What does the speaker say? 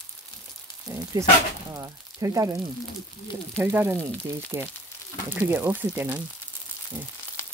그래서 별다른 이제 이렇게 그게 없을 때는. 예.